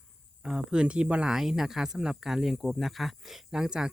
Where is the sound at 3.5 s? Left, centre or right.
Centre.